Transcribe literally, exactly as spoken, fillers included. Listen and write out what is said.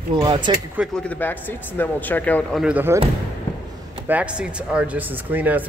We'll uh, take a quick look at the back seats and then we'll check out under the hood. Back seats are just as clean as the